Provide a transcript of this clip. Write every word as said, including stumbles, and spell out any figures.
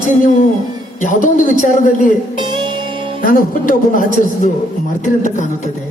ನೀವು ಯಾವುದೋ ಒಂದು ವಿಚಾರದಲ್ಲಿ ನಾನು ಹುಟ್ಟುಹಬ್ಬನ ಆಚರಿಸೋದು ಮರ್ತಿರಿ ಅಂತ ಕಾಣುತ್ತದೆ.